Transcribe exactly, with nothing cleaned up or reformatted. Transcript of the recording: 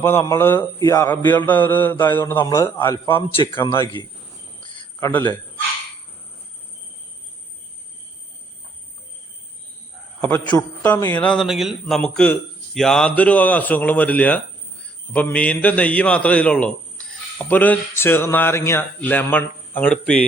അപ്പോൾ നമ്മൾ ഈ അറബികളുടെ ഒരു ഇതായതുകൊണ്ട് നമ്മൾ അൽഫാം ചിക്കൻ എന്നാക്കി, കണ്ടില്ലേ? അപ്പോൾ ചുട്ട മീനാണെന്നുണ്ടെങ്കിൽ നമുക്ക് യാതൊരു വക അസുഖങ്ങളും വരില്ല. അപ്പം മീനിന്റെ നെയ്യ് മാത്രമേ ഇതിലുള്ളൂ. അപ്പോൾ ഒരു ചെറുനാരങ്ങ ലെമൺ അങ്ങോട്ട് പീ.